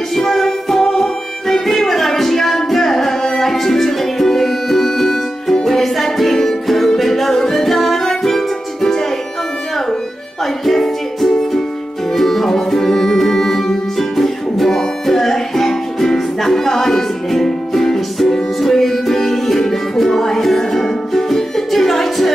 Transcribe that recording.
Room for? Maybe when I was younger, I took too many blues. Where's that ginkgo biloba that I picked up today? Oh no, I left it in Whole Foods. What the heck is that guy's name? He sings with me in the choir. Did I turn?